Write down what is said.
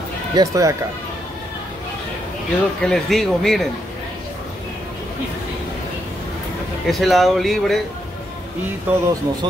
Ya estoy acá. Y es lo que les digo, miren. Es el lado libre y todos nosotros.